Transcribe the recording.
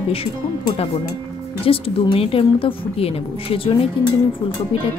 বেশিক্ষণ ফোটাবো না, জাস্ট 2 মিনিটের মতো ফুটিয়ে নেব। সেজন্যই কিন্তু আমি ফুলকপিটাকে